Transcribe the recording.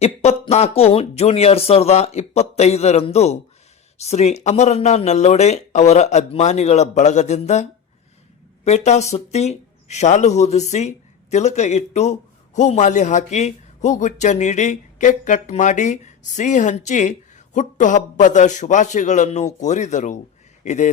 24 June 2025ರಂದು Shri ಅಮರಣ್ಣ ನಲ್ಲೋಡೆ ಅವರ ಅಭಿಮಾನಿಗಳ ಬಳಗದಿಂದ ಪೇಟ ಸುತ್ತಿ, ಶಾಲು ಹೊದಿಸಿ, ತಿಲಕ ಇಟ್ಟು, ಹೂಮಾಲೆ ಹಾಕಿ, ಹೂಗುಚ್ಛ ನೀಡಿ, ಕೇಕ್ ಕಟ್ ಮಾಡಿ, ಸಿಹಿ ಹಂಚಿ ಹುಟ್ಟುಹಬ್ಬದ ಶುಭಾಶಯಗಳನ್ನು ಕೋರಿದರು. ಇದೇ.